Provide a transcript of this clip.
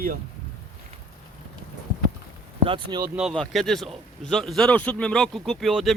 Zacznie od nowa. Kiedyś w 07 roku kupił ode.